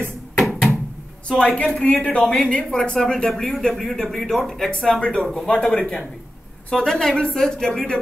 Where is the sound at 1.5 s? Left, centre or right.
Centre.